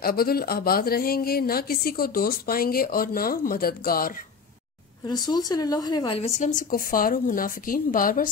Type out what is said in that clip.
अबदुल आबाद रहेंगे, ना किसी को दोस्त पाएंगे और ना मददगार। रसूल सल्लल्लाहु अलैहि वसल्लम से कुफ़्फ़ार और मुनाफिकीन बार बार।